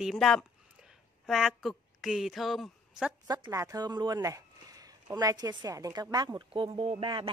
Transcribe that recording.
Tím đậm. Hoa cực kỳ thơm, rất rất là thơm luôn này. Hôm nay chia sẻ đến các bác một combo 3.